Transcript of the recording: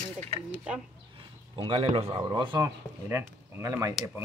Mantequillita. Póngale lo sabroso. Miren, póngale.